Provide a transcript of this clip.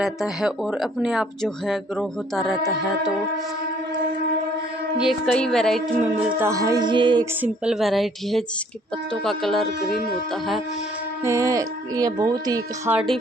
रहता है और अपने आप जो है ग्रो होता रहता है। तो ये कई वैरायटी में मिलता है। ये एक सिंपल वैरायटी है जिसके पत्तों का कलर ग्रीन होता है। ये बहुत ही हार्डी।